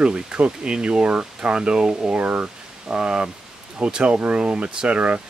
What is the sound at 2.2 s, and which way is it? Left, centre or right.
Speech, right.